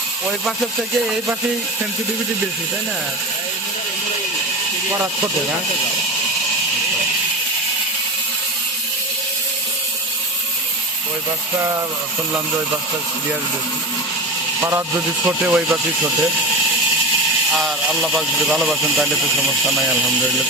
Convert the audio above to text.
ওই পাশের থেকে এই পাশেই সেন্সিটিভিটি বেশি, তাই না? করাত ছোটে না? ওই পাশটা শুনলাম যে ওই পাশটা সিরিয়াস বেশি। করাত যদি ছোটে ওই পাশেই ছোটে। আর আল্লাহ পাক যদি ভালোবাসেন তাহলে তো সমস্যা নাই, আলহামদুলিল্লাহ।